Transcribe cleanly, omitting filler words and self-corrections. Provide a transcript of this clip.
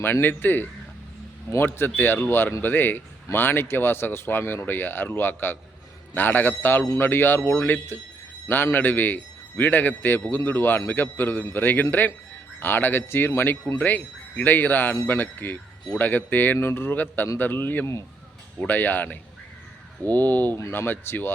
மன்னித்து மோட்சத்தை அருள்வார் என்பதே மாணிக்க வாசக சுவாமியினுடைய அருள்வாக்காகும். நாடகத்தால் உன்னடியார் போல் நினைத்து நான் நடுவே வீடகத்தே புகுந்துடுவான் மிக பெரிதும் விரைகின்றேன். ஆடகச்சீர் மணிக்குன்றே இடையிறா அன்பனுக்கு ஊடகத்தே நின்றுக தந்தருள்யம் உடையானே. ஓம் நமச்சிவா.